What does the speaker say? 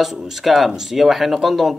Uu iska aamusiyo waxay noqon doontaa.